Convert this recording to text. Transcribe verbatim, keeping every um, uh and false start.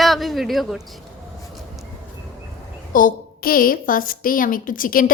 আমি ভিডিও করছি। ওকে, ফার্স্টেই আমি একটু চিকেনটা।